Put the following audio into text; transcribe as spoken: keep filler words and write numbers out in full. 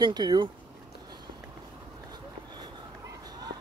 To you.